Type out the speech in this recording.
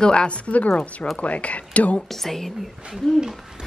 Go ask the girls real quick. Don't say anything.